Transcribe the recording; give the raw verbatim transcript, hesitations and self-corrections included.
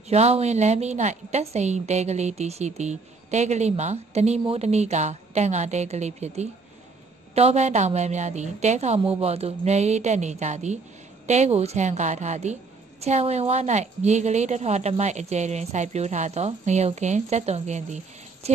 ရွာဝင်လမ်းဘေး၌ တက်စိန်တဲကလေးတည်ရှိသည်။ တဲကလေးမှာ တနိမိုးတနိကာ တန်ကာတဲကလေးဖြစ်သည်။ တောပန်းတောင်ပန်းများသည် တဲခေါင်မိုးပေါ်သို့ နွယ်၍တက်နေကြသည်။ တဲကိုခြံကာထားသည်။ ခြံဝင်ဝ၌ မြေကလေးတထွာတမိုက်အကျယ်တွင် စိုက်ပျိုးထားသော ငရုတ်ခင်း ကြက်သွန်ခင်းသည် ခြေ